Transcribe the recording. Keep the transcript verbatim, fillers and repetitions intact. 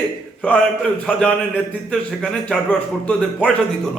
শাহজাহানের নেতৃত্বে সেখানে চাষবাস করতো, ওদের পয়সা দিত না।